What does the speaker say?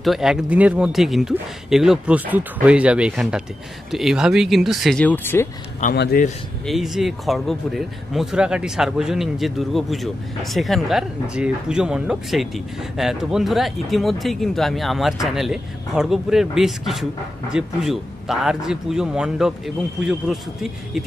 তো একদিনের মধ্যে কিন্তু এগুলো প্রস্তুত হয়ে যাবে এখানটাতে। তো এভাবেই কিন্তু সেজে উঠছে আমাদের এই যে খড়গপুরের মথুরাকাটি সার্বজনীন যে দুর্গাপুজো, সেখানকার যে পুজো মণ্ডপ সেইটি। তো বন্ধুরা, ইতিমধ্যেই কিন্তু আমি আমার চ্যানেলে খড়গপুরের বেশ কিছু যে পুজো, তার যে পুজো মণ্ডপ এবং পুজো প্রস্তুতি